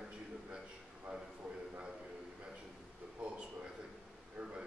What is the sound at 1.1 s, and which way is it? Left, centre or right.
Speech, right.